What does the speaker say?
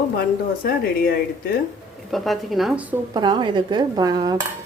பன் dosa ready ஆகிடுது. இப்போ பார்த்தீங்கன்னா சூப்பராக இதுக்கு.